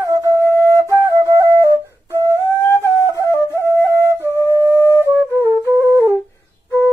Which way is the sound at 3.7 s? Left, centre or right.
Right.